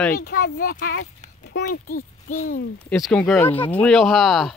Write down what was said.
Because it has pointy things. It's going to grow real high.